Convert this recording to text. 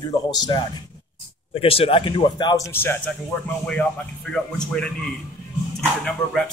Do the whole stack. Like I said, I can do 1,000 sets. I can work my way up. I can figure out which weight I need to get the number of reps.